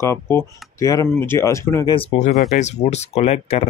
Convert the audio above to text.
आपको। तो यार मुझे आज की वीडियो में गाइस बहुत ज़्यादा guys woods collect कर।